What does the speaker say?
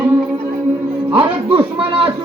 अरे दुश्मन.